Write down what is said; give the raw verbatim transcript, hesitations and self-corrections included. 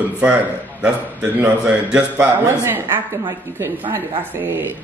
Couldn't find that. That's, you know what I'm saying? Just five minutes I wasn't ago. acting like you couldn't find it. I said.